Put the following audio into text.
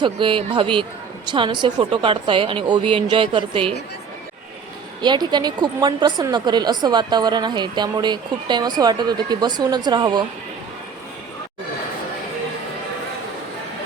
सगळे भाविक छान असे फोटो काढताय आणि ओवी एन्जॉय करते. या ठिकाणी खूप मन प्रसन्न करेल असं वातावरण आहे, त्यामुळे खूप टाइम असं वाटत होतं की बसूनच राहावं.